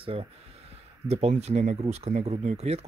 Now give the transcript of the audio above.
Дополнительная нагрузка на грудную клетку.